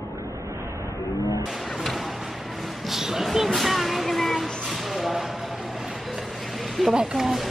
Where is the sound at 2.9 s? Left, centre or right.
Centre.